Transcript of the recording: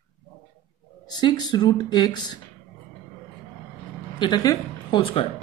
6 root x এটাকে whole square.